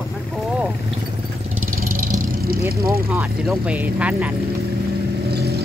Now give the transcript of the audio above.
มันโพ 11 โมงฮอด สิลงไปทันนั่น